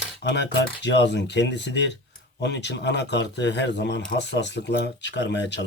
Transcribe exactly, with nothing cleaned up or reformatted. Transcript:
Anakart cihazın kendisidir. Onun için anakartı her zaman hassaslıkla çıkarmaya çalışın.